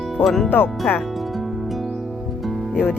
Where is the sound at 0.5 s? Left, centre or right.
Left.